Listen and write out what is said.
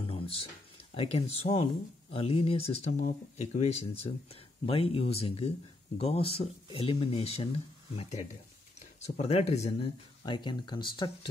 Unknowns. I can solve a linear system of equations by using Gauss elimination method. So for that reason, I can construct.